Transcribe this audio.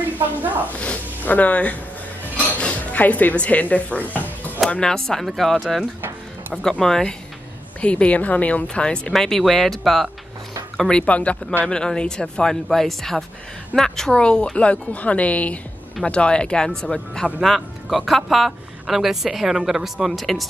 Really bunged up. I know. Hay fever's hitting different. I'm now sat in the garden. I've got my PB and honey on toast. It may be weird, but I'm really bunged up at the moment and I need to find ways to have natural local honey in my diet again, so we're having that. Got a cuppa and I'm going to sit here and I'm going to respond to Instagram.